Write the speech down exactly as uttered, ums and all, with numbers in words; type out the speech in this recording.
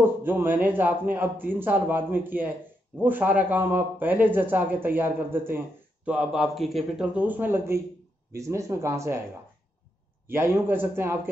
जो मैनेज आपने अब तीन साल बाद में किया है वो सारा काम आप पहले जचा के तैयार कर देते हैं, तो अब आपकी कैपिटल तो उसमें लग गई, बिजनेस में कहाँ से आएगा। या यूँ कह सकते हैं आपके।